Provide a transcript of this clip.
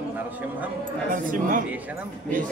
Narasimham భీషణం.